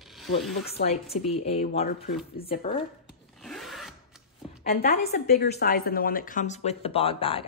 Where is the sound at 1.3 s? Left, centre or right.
Centre.